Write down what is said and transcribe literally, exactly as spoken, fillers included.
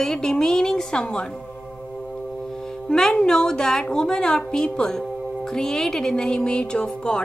Demeaning someone. Men know that women are people created in the image of God.